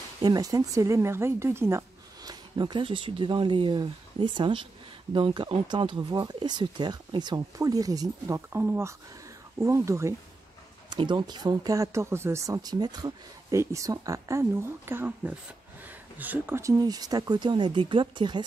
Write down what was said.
Et ma chaîne, c'est Les Merveilles de Dina. Donc là, je suis devant les singes. Donc, entendre, voir et se taire. Ils sont en polyrésine, donc en noir ou en doré. Et donc, ils font 14 cm et ils sont à 1,49 €. Je continue juste à côté, on a des globes terrestres.